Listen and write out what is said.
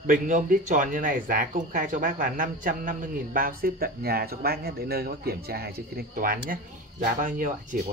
Bình nhôm đít tròn như này giá công khai cho bác là 550.000, bao ship tận nhà cho các bác nhé. Đến nơi các bác kiểm tra hàng trước khi thanh toán nhé. Giá bao nhiêu ạ? Chỉ có